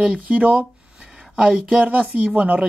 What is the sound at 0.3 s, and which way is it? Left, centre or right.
Speech, right.